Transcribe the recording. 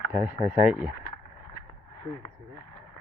ใส่ ใส่ ใส่อีก